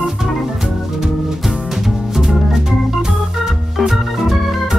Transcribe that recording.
(no speech)